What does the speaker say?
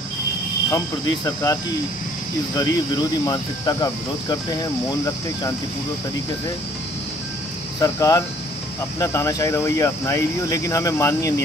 हम प्रदेश सरकार की इस गरीब विरोधी मानसिकता का विरोध करते हैं, मौन रखते हैं शांतिपूर्वक तरीके से। सरकार अपना तानाशाही रवैया अपनाई हुई हो, लेकिन हमें माननीय।